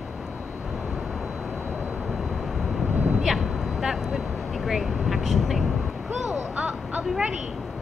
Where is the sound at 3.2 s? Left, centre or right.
Centre.